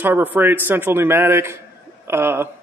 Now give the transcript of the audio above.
Harbor Freight Central Pneumatic.